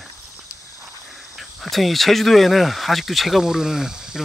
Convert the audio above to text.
하여튼 이 제주도에는 아직도 제가 모르는 이런.